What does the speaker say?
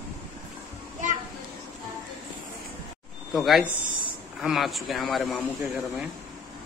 तो गाइस हम आ चुके हैं हमारे मामू के घर में।